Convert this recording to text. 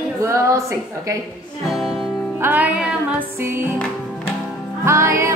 We'll see, okay? I am a seed. I am.